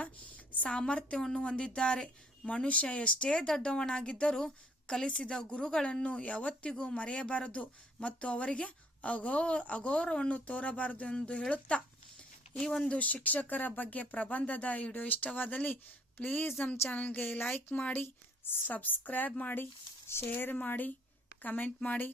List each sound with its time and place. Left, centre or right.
0.0 s a sound: left
0.7 s speech: left
1.4 s speech: left
2.5 s speech: left; by 5.0 s centre
5.0 s speech: left
9.0 s speech: left
12.5 s speech: centre
13.2 s speech: left
18.0 s speech: left
18.7 s speech: left
20.1 s speech: left